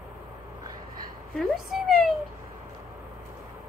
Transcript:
Let me see.